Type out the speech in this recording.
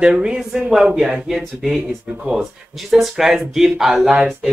The reason why we are here today is because Jesus Christ gave our lives.